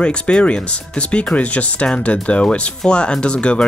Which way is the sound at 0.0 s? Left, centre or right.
Centre.